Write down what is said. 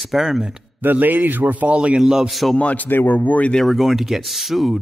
Experiment. The ladies were falling in love so much they were worried they were going to get sued.